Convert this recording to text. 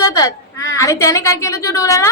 जातात. आणि त्याने काय केलं तुझ्या डोळ्याला?